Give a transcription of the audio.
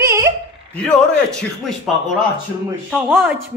Biri oraya çıkmış bak, oraya açılmış. Talha açmış.